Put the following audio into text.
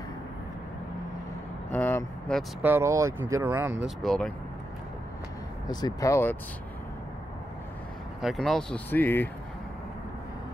That's about all I can get around in this building. I see pallets. I can also see